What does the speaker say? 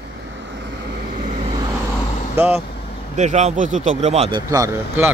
Da, deja am văzut o grămadă, clar, clar.